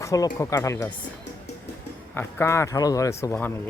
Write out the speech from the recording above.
লক্ষ কাঁঠাল গাছ, আর কাঁঠালও ধরে, সুবহানাল্লাহ।